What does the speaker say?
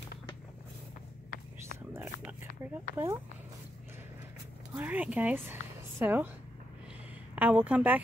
There's some that are not covered up well. Alright guys, so I will come back.